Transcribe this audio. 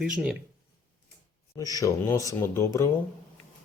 Тижні. Ну що, вносимо добриво.